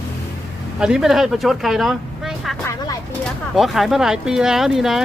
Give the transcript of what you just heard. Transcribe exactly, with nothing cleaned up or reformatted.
อันนี้ไม่ได้ให้ประชดใครเนาะ ไม่ค่ะ ขายมาหลายปีแล้วค่ะ อ๋อขายมาหลายปีแล้วนี่นะ